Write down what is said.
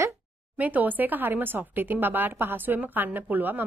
මේ තෝසෙ එක හරිම සොෆ්ට්. ඉතින් බබාට පහසුවෙන්ම කන්න පුළුවන්.